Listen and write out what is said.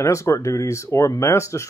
and escort duties, or mass destruction.